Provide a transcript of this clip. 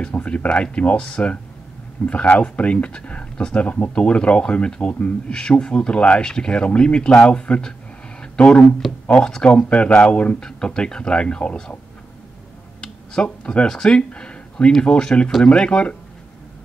Mal für die breite Masse im Verkauf bringt, dass dann einfach Motoren dran kommen, die dann schon von der Leistung her am Limit laufen. Darum 80 Ampere dauernd, da deckt er eigentlich alles ab. So, das wäre es gewesen. Kleine Vorstellung von dem Regler.